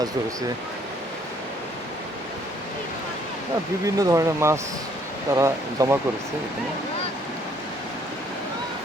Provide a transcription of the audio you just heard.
মাছ ধরেছে, বিভিন্ন ধরনের মাছ তারা জমা করেছে এখানে।